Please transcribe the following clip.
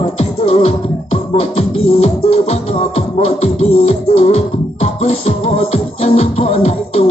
Kormo TV ya do, bono Kormo TV ya do. Apoi so wo tui thang no pho nai tong.